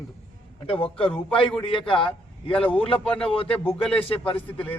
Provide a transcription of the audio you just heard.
అంటే ఒక్క రూపాయి కూడా ఇయ్యక ఇవాళ ఊర్ల పన్న పోతే బుగ్గలేసే పరిస్థితి లేదు.